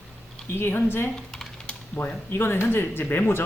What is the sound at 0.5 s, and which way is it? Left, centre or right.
Speech, left.